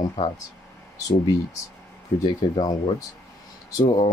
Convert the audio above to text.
Part, so be it, projected downwards. So.